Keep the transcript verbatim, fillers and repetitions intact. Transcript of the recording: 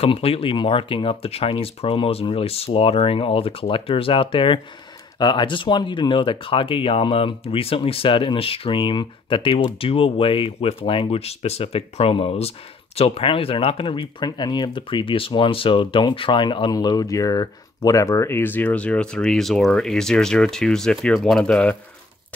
completely marking up the Chinese promos and really slaughtering all the collectors out there. Uh, I just wanted you to know that Kageyama recently said in a stream that they will do away with language-specific promos. So apparently they're not gonna reprint any of the previous ones, so don't try and unload your whatever A zero zero threes or A zero zero twos if you're one of the